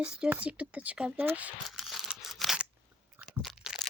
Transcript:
İstiyor. Secret de çıkabilir.